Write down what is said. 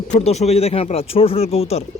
ছোট দর্শক, এই যে দেখেন আপনারা ছোট ছোট কবুতর,